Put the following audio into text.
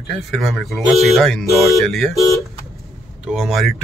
फिर मैं निकलूँगा सीधा इंदौर के लिए। तो हमारी।